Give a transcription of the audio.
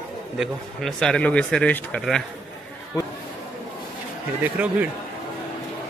देखो मतलब सारे लोग ऐसे रेस्ट कर रहे हैं। ये देख रहे हो भीड़।